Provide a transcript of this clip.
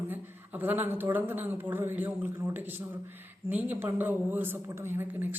அப்போ தான் நாங்கள் தொடர்ந்து நாங்கள் போடுற வீடியோ உங்களுக்கு நோட்டிஃபிகேஷன் வரும். நீங்கள் பண்ணுற ஒவ்வொரு சப்போர்ட்டும் எனக்கு நெக்ஸ்ட்.